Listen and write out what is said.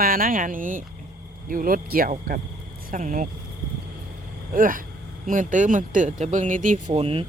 มานะงานนี้ อยู่รถเกี่ยวกับช่างนก เออ มื่นตื้อมื่นเตือจะเบิ่งนี่ที่ฝน